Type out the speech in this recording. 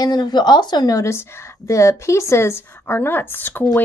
And then if you also notice, the pieces are not square.